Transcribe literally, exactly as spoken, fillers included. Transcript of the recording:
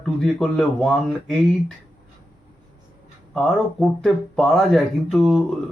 Two দিয়ে করলে one eight. আরও করতে পারা যায়, কিন্তু।